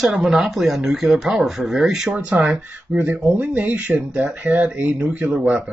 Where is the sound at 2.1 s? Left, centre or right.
Right.